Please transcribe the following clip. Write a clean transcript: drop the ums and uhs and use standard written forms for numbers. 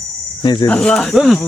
এই যে।